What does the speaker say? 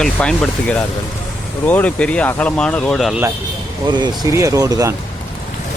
பயன்படுத்துகிறார்கள். ரோடு பெரிய அகலமான ரோடு அல்ல, ஒரு சிறிய ரோடு தான்.